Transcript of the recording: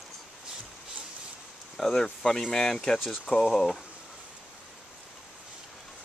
Another funny man catches coho.